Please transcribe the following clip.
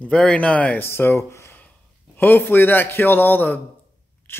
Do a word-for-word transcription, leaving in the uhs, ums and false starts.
Very nice. So hopefully that killed all the